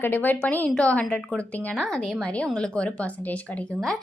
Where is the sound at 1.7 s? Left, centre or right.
Centre.